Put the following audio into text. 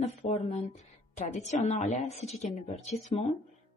Në formën tradicionale, siç i kemi bërë gjithmonë.